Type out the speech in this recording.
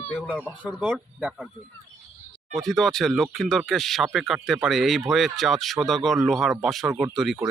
বেহুলার বাসরঘর দেখার জন্য। কথিত আছে লক্ষিন্দরকে সাপে কাটতে পারে এই ভয়ে চাঁদ সওদাগর লোহার বাসরঘর তৈরি করে।